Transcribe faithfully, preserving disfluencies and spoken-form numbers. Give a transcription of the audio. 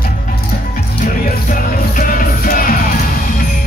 いやいやさあさあさあ。